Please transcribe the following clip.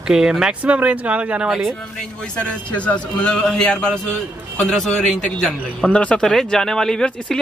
Okay, maximum range कहाँ तक जाने वाली है? मैक्सिमम रेंज वही सर 600, मतलब 1000, 1200, 1500 रेंज तक जाने लगी। 1500 तक रेंज जाने वाली है। इसीलिए।